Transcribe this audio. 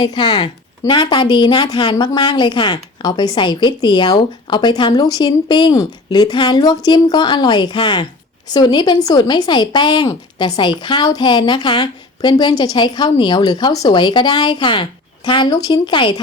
ค่ะ หน้าตาดีน่าทานมากๆเลยค่ะ เอาไปใส่ก๋วยเตี๋ยว เอาไปทำลูกชิ้นปิ้ง หรือทานลวกจิ้มก็อร่อยค่ะ สูตรนี้เป็นสูตรไม่ใส่แป้ง แต่ใส่ข้าวแทนนะคะ เพื่อนๆจะใช้ข้าวเหนียวหรือข้าวสวยก็ได้ค่ะ ทานลูกชิ้นไก่